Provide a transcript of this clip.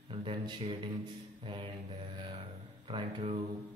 and then shadings, and trying to